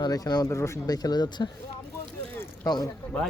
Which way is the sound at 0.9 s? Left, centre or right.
Left.